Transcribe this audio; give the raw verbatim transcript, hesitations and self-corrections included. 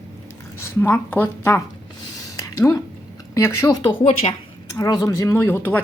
Смакота. Ну, якщо хто хоче разом зі мною готувати.